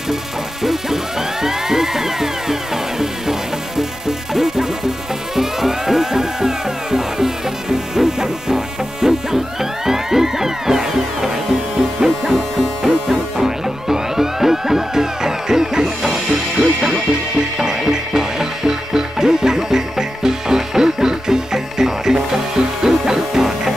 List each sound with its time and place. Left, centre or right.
0.1 s music: centre